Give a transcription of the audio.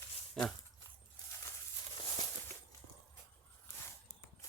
Ya.